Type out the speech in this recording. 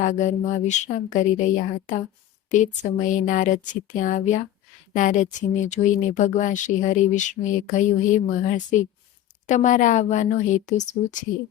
સાગરમાં વિશ્રામ કરી રહ્યા હતા. તે જ સમયે નારદજી ત્યાં આવ્યા. નારદજીને જોઈને ભગવાન શ્રી હરિવિષ્ણુએ કહ્યું, હે મહર્ષિ, તમારા આવવાનો હેતુ શું છે?